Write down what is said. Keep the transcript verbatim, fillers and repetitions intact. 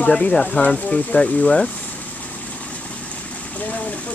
w dot pondscape dot u s. And then I'm gonna put